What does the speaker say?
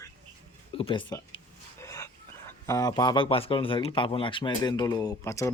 ఊపేస్తా. పాపకు పసకలు ఉండేసరికి పాపం లక్ష్మి అయితే ఎన్ని రోజులు పచ్చ.